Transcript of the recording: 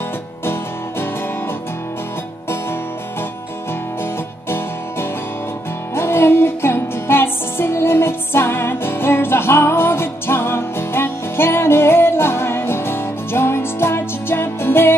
Out in the country past the city limit sign, there's a honky tonk at the county line. The joint starts jumping.